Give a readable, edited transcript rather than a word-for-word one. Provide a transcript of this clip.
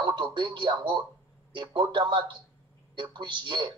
Yango tobengi yango ebotamaki depuis hier.